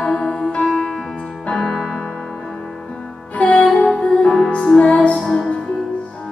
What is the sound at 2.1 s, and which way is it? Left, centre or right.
Music, centre.